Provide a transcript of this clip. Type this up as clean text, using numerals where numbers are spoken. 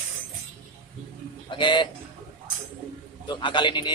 Oke, untuk akalin ini.